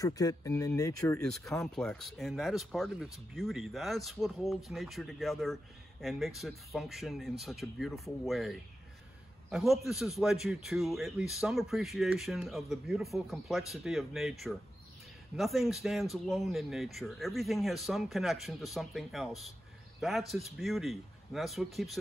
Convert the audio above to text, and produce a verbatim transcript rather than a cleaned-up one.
Intricate and nature is complex, and that is part of its beauty. That's what holds nature together and makes it function in such a beautiful way. I hope this has led you to at least some appreciation of the beautiful complexity of nature. Nothing stands alone in nature. Everything has some connection to something else. That's its beauty, and that's what keeps it.